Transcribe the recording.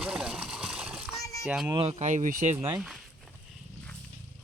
बरं का, त्यामुळं काही विषयच नाही.